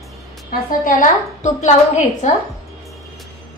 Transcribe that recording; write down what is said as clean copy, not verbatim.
असं त्याला तूप लावून घ्यायचं.